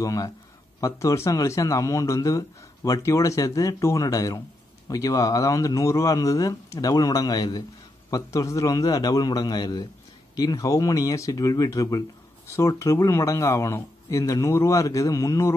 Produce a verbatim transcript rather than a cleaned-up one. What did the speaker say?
வச்சுக்கோங்க. பத்து வருஷம் கழிச்சு அந்த அமௌண்ட் வந்து வட்டியோடு சேர்த்து டூ ஹண்ட்ரட் ஆயிரும், ஓகேவா? அதான் வந்து நூறுரூவா இருந்தது டபுள் மடங்கு ஆயிடுது. பத்து வருஷத்தில் வந்து டபுள் மடங்கு ஆயிடுது. In how many years it will be triple? So triple மடங்கு ஆகணும். இந்த நூறுரூவா இருக்குது முந்நூறு.